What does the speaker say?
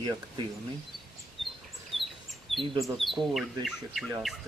Активний. І додатково йде ще хлястик.